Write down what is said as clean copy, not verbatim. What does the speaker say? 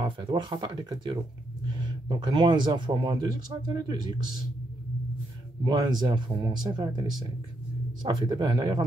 هذا هو الخطأ اللي كديرو. Donc moins 1 fois moins 2 x غيعطيني 2 x، moins 1 fois moins 5 غيعطيني 5. صافي، دابا هنايا.